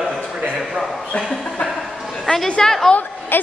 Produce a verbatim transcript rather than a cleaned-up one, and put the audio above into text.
Three and a half problems. And is that all? Is